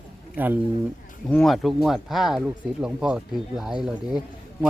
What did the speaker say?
อันงวดทุกงวดผ้าลูกศิษย์หลวงพ่อถือหลายแล้วเด้งว